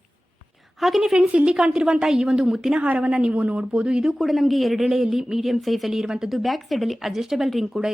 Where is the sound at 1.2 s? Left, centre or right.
Right.